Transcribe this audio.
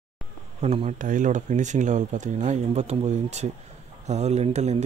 இப்போ நம்ம டைலோட finishing level பார்த்தீங்கன்னா 89 இன்ச்சு, அதாவது லென்த்துலேருந்து.